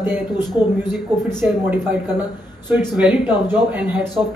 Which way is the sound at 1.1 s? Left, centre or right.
Centre.